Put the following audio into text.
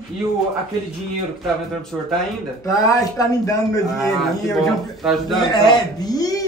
E aquele dinheiro que tava entrando pro senhor tá ainda? Tá, está me dando meu dinheirinho. Que bom. Tá ajudando? É,